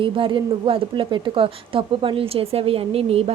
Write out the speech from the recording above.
నీ భార్యను నువ్వు అదుపులో పెట్టుకో. తప్పు పనులు చేసేవి అన్నీ నీ.